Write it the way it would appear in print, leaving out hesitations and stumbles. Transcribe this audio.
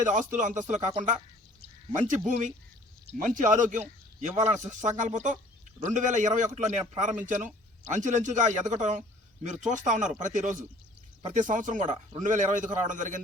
ఆస్తులు అంతస్తులు కాకుండా మంచి భూమి, మంచి ఆరోగ్యం ఇవ్వాలన్న సంకల్పంతో 2021లో నేను ప్రారంభించాను. అంచెలంచెగా ఎదగటం మీరు చూస్తూ ఉన్నారు ప్రతిరోజు, ప్రతి సంవత్సరం కూడా 2025కు రావడం జరిగింది.